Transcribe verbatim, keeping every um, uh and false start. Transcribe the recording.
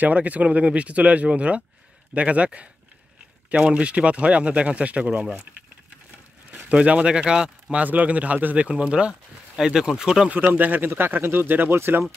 আমরা কিছুক্ষণের মধ্যে কিন্তু বৃষ্টি চলে আসবে বন্ধুরা, দেখা যাক কেমন বৃষ্টিপাত হয়, আপনার দেখার চেষ্টা করবো আমরা। তো এই যে আমাদের কাকা মাছগুলো কিন্তু ঢালতেছে দেখুন বন্ধুরা, এই দেখুন সুটাম সুটাম দেখার কিন্তু কাঁকড়া কিন্তু যেটা বলছিলাম।